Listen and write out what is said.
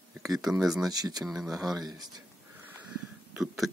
Який-то незначительный нагар есть. Тут.